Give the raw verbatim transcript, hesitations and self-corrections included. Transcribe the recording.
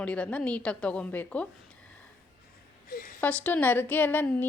ನೋಡಿರೋದನ್ನ ನೀಟಾಗಿ ತೊಗೊಬೇಕು. ಫಸ್ಟು ನರಿಗೆ ಎಲ್ಲ.